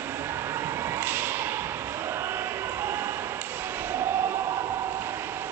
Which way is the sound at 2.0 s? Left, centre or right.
Right.